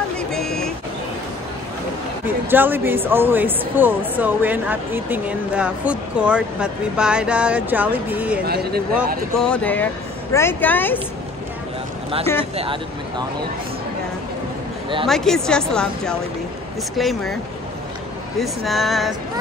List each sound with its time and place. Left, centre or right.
0.3 s a sound: centre
2.2 s speech: centre
8.5 s speech: right
9.4 s speech: centre
15.0 s speech: centre
18.4 s speech: centre